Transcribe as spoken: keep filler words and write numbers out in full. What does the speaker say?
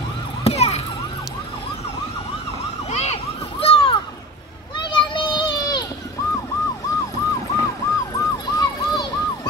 Stop! Wait a minute! Wait a minute!